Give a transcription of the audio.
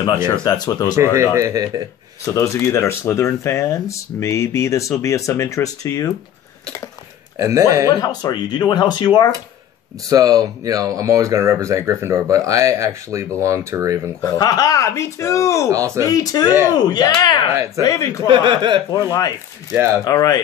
I'm not sure if that's what those are or not. So those of you that are Slytherin fans, maybe this will be of some interest to you. And then... What house are you? Do you know what house you are? So, you know, I'm always going to represent Gryffindor, but I actually belong to Ravenclaw. Ha ha! Me too! Awesome. Me too! Yeah. All right, so. Ravenclaw for life. Yeah. All right.